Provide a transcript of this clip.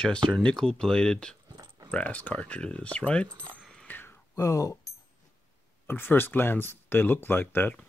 Winchester nickel-plated brass cartridges, right? Well, at first glance, they look like that.